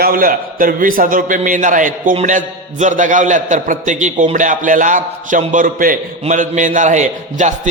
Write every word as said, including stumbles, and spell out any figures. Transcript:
दगावलं तर वीस हजार रुपये मिळणार आहेत. कोंबड्या जर दगावल्या तर प्रत्येकी कोंबड्या आपल्याला शंभर रुपये मदत मिळणार आहे. जास्तीत.